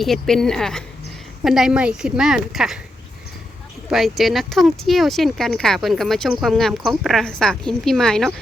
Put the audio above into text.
เฮ็ดเป็น บันไดใหม่ขึ้นมานะคะ ไปเจอนักท่องเที่ยวเช่นกันค่ะเพิ่นก็มาชมความงามของปราสาทหินพิมายเนาะ